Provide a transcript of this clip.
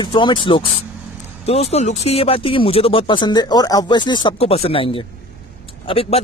From its looks. तो दोस्तों looks की ये बात थी कि मुझे तो बहुत पसंद है और ऑब्वियसली सबको पसंद आएंगे। अब एक बात।